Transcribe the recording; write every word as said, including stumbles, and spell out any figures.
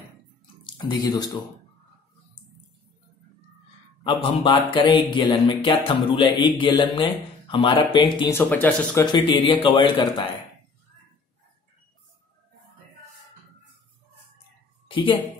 देखिए दोस्तों, अब हम बात करें एक गैलन में क्या थंब रूल है। एक गैलन में हमारा पेंट तीन सौ पचास square feet area cover करता है, ठीक है।